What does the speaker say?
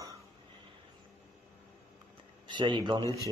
Sverige blir.